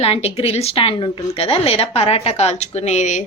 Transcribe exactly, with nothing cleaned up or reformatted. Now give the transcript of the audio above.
ఇలాంటి grill stand ఉంటుంది కదా, లేదా పరాటా కాల్చుకునే.